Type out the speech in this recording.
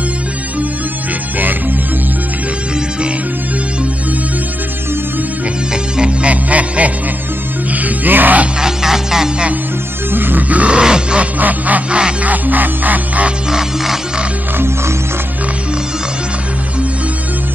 Te apartas de la realidad.